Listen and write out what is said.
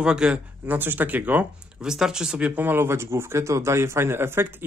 Uwagę na coś takiego. Wystarczy sobie pomalować główkę, to daje fajny efekt.